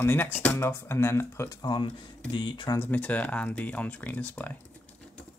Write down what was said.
On the next standoff and then put on the transmitter and the on-screen display.